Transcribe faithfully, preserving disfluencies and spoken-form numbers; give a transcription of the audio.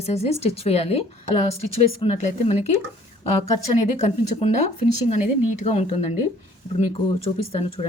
వేసేసి స్టిచ్ వేయాలి. అలా స్టిచ్ వేసుకున్నట్లయితే మనకి ఖర్చు అనేది కనిపించకుండా ఫినిషింగ్ అనేది నీట్గా ఉంటుందండి. ఇప్పుడు మీకు చూపిస్తాను చూడండి.